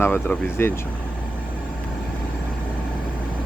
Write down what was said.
Nawet robi zdjęcia.